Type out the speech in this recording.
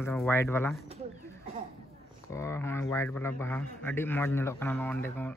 ᱦᱳᱣᱟᱭᱤᱴ ᱵᱟᱞᱟ ᱠᱚ, ᱦᱚᱸᱜᱼᱚᱭ ᱦᱳᱣᱟᱭᱤᱴ ᱵᱟᱞᱟ ᱵᱟᱦᱟ ᱟᱹᱰᱤ ᱢᱚᱡᱽ ᱧᱮᱞᱚᱜ ᱠᱟᱱᱟ᱾ ᱱᱚᱜᱼᱚ ᱱᱚᱸᱰᱮ ᱠᱚ।